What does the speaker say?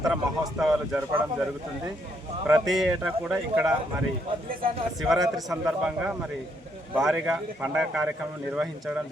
మహోత్సవాలు జరపడం జరుగుతుంది. ప్రతి ఏటా కూడా ఇక్కడ మరి శివరాత్రి సందర్భంగా మరి భారీగా పండగ కార్యక్రమం నిర్వహించడం.